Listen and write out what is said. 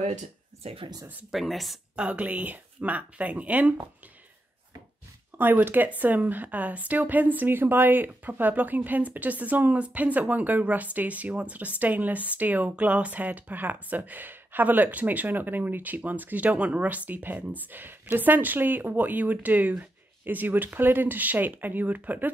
Would say, for instance, bring this ugly mat thing in. I would get some steel pins, and you can buy proper blocking pins, but just as long as pins that won't go rusty. So you want sort of stainless steel, glass head perhaps. So have a look to make sure you're not getting really cheap ones, because you don't want rusty pins. But essentially what you would do is you would pull it into shape and you would put little